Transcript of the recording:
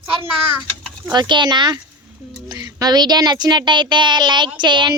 సరేనా? ఓకేనా? మా వీడియో నచ్చినట్టయితే లైక్ చేయండి.